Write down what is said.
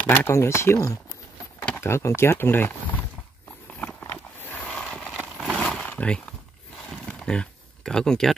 Ba con nhỏ xíu à. Cỡ con chết trong đây. Đây. Nè, cỡ con chết.